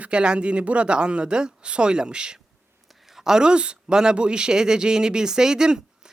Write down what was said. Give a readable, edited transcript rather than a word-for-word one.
Öfkelendiğini burada anladı, soylamış. Aruz, bana bu işi edeceğini bilseydim.